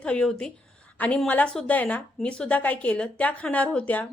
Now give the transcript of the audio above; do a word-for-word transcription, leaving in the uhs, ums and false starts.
हवी होती. आणि मला सुद्धा आहे ना, मी सुद्धा काय केलं, त्या खाणार होत्या.